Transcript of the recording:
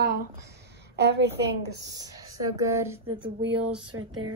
Wow, everything's so good. The wheels right there.